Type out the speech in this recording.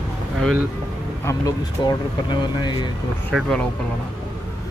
हम लोग इसको ऑर्डर करने वाले हैं, ये जो रेड वाला ऊपर वाला।